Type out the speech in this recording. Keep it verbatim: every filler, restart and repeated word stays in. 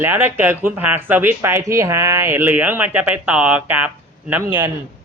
แล้วถ้าเกิดคุณผลักสวิตช์ไปที่ high เหลืองมันจะไปต่อกับน้ำเงิน